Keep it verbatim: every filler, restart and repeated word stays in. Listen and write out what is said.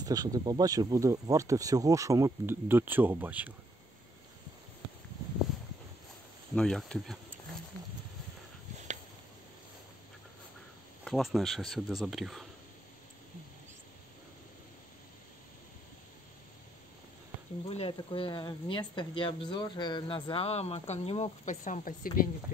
Те, що ти побачиш, буде варте всього, що ми д- до цього бачили. Ну як тобі? Класно, я ще сюди забрів. Тем более такое место, где обзор э, на замок. Он не мог по- сам по себе не.